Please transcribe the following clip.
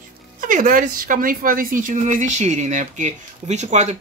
Na verdade, esses cabos nem fazem sentido não existirem, né? Porque o 24.